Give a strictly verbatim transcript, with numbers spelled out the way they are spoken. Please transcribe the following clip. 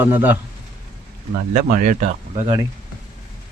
വന്നതാ. നല്ല മഴ കേട്ടാ. ഇവിടെ കാണി.